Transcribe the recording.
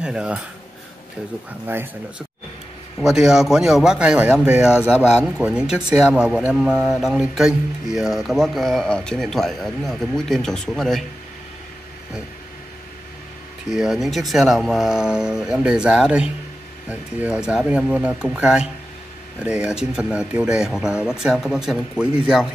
Hay là thể dục hàng ngày rèn luyện sức. Và thì có nhiều bác hay hỏi em về giá bán của những chiếc xe mà bọn em đăng lên kênh, thì các bác ở trên điện thoại ấn cái mũi tên trỏ xuống ở đây. Đấy. Thì những chiếc xe nào mà em đề giá đây. Đấy, thì giá bên em luôn công khai để trên phần tiêu đề, hoặc là các bác xem đến cuối video.